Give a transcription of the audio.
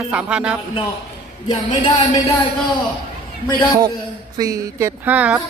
3,000นะครับ เนาะอย่างไม่ได้ไม่ได้ก็ไม่ได้ 6 4 7 5ครับ